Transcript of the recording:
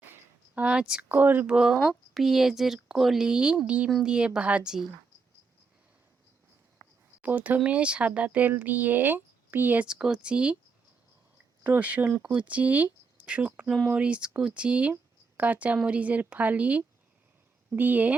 আজ করব পেঁয়াজের কলি ডিম দিয়ে ভাজি। প্রথমে সাদা তেল দিয়ে পেঁয়াজ কুচি, রসুন কুচি, শুকনো মরিচ কুচি, কাঁচা মরিচের ফালি দিয়ে।